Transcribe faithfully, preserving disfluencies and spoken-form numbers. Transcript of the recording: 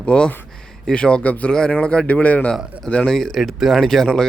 അപ്പോൾ ഈ shock absorber കാര്യങ്ങളൊക്കെ അടിപൊളിയാണ്. അതാണ് എടുത്ത് കാണിക്കാനുള്ള.